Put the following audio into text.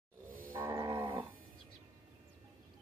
(no speech)